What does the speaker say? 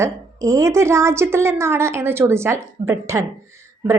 ഏത് രാജ്യത്തിൽ നിന്നാണ് എന്ന് ചോദിച്ചാൽ ബ്രിട്ടൻ.